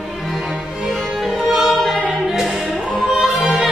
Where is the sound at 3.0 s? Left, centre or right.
Centre.